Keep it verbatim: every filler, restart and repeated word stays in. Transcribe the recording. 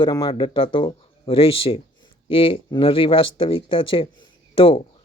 દટાતો રહેશે. એ નરી વાસ્તવિકતા છે. તો.